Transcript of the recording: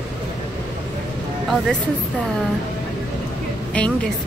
Oh, this is the Angus